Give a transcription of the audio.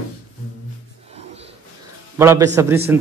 बड़ा बेसब्री से।